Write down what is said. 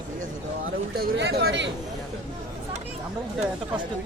আমরা এত কষ্ট।